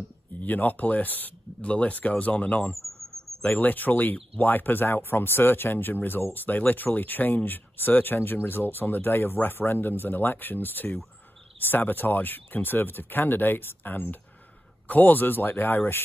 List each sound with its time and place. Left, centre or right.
0.4 s speech: left